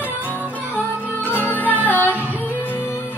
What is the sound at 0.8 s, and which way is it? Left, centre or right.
Music, left.